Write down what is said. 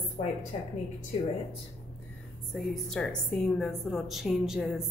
Swipe technique to it. So you start seeing those little changes.